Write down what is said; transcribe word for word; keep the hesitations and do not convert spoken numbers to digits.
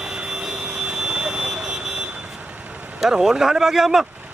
යාර හෝන් ගහන්න බා ගියා අම්මා.